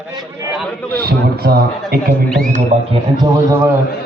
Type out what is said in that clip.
शेवटचा एका मिनिटाचा खेळ बाकी आहे आणि जवळजवळ.